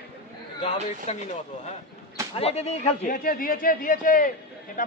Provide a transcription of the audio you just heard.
যা হবে এক্সট্রা নিয়ে নেওয়া তো। হ্যাঁ, আরে এটা দিয়ে খেলছে। দিয়েছে দিয়েছে দিয়েছে।